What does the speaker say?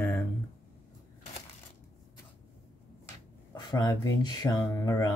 Ng Provinsyang.